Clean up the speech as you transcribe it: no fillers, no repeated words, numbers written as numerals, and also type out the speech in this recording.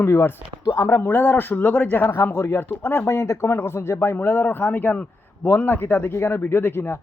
Viewers, তো আমরা মুলাদারর 16 ঘরে যেখান কাম করি আর তো অনেক ভাইয়াইন্তে কমেন্ট করছইন যে ভাই মুলাদারর কাম ইখান বন্ধ না কিতা, দেখি ইখানর ভিডিও দেখি না।